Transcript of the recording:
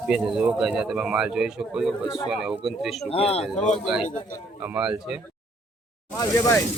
રૂપિયા છે. જો ગાઈસ, આ તમે માલ જોઈ શકો છો, 229 રૂપિયા છે. જો ગાઈસ, આ માલ છે.